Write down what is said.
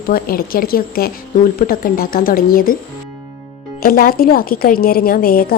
ഇപ്പോൾ ഇടയ്ക്കിടയ്ക്കൊക്കെ നൂൽപുട്ടൊക്കെ ഉണ്ടാക്കാൻ തുടങ്ങിയത്. എല്ലാത്തിലും ആക്കി കഴിഞ്ഞേരം ഞാൻ വേഗം.